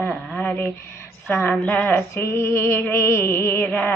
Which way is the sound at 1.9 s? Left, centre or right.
Left.